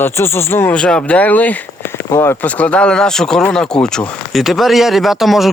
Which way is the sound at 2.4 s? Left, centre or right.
Left.